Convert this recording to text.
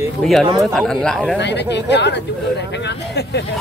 Bây giờ nó mới phản ánh lại đó. Nay nó chuyện gió là chung cư này phản ánh.